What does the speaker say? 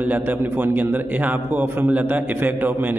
मिल जाता है अपने फ़ोन के अंदर। यहाँ आपको ऑप्शन मिल जाता है इफेक्ट ऑफ।